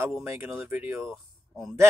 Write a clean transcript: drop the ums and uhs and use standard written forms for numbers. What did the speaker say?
I will make another video on that.